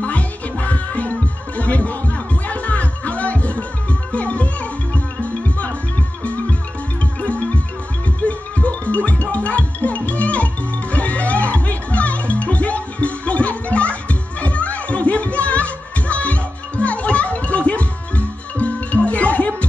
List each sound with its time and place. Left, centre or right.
0.0 s music: left